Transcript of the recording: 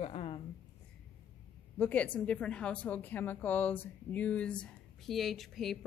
Look at some different household chemicals, use pH paper.